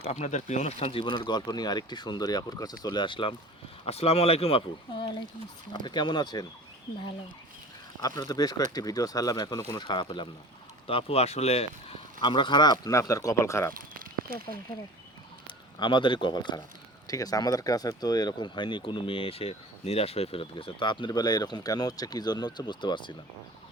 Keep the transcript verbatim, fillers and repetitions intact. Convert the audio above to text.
আপনাদের প্রিয় অনুষ্ঠান জীবনের গল্প নিয়ে আরেকটি সুন্দরী আপুর কাছে চলে আসলাম। আসসালামু আলাইকুম আপু। ওয়ালাইকুম আসসালাম। আপনি কেমন আছেন? ভালো। আপনার তো বেশ কয়েকটি ভিডিও ছাড়লাম, এখনো কোনো সাড়া পেলাম না। তো আপু, আসলে আমরা খারাপ না আপনার কপাল খারাপ? কপাল খারাপ। আমাদেরই কপাল খারাপ, ঠিক আছে। আমাদের কাছে তো এরকম হয়নি কোনো মেয়ে এসে নিরাশ হয়ে ফেরত গেছে। তো আপনার বেলায় এরকম কেন হচ্ছে, কি জন্য হচ্ছে বুঝতে পারছি না।